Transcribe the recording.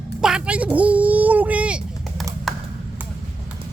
ปาดไปโอ้โหลูกนี้